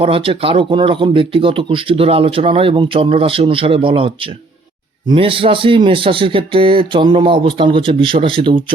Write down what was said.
করা হচ্ছে, কারো কোনো রকম ব্যক্তিগত কুষ্টি ধরে আলোচনা নয় এবং চন্দ্ররাশি অনুসারে বলা হচ্ছে। মেষ রাশির ক্ষেত্রে চন্দ্রমা অবস্থান করছে বৃষ রাশিতে উচ্চ।